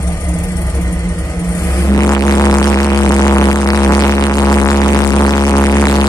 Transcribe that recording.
(no speech)